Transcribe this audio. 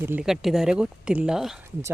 ಎಲ್ಲಿ ಕಟ್ಟಿದ್ದಾರೆ ಗೊತ್ತಿಲ್ಲ.